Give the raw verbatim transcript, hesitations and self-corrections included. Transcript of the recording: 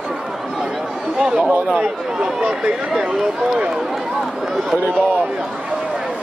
落岸啊！臨落地都掉個波又。佢哋波啊！